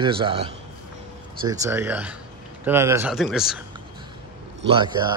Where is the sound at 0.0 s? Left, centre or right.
Centre.